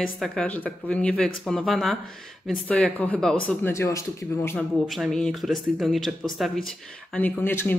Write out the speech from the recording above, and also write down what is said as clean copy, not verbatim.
Jest taka, że tak powiem, niewyeksponowana, więc to jako chyba osobne dzieła sztuki by można było przynajmniej niektóre z tych doniczek postawić, a niekoniecznie.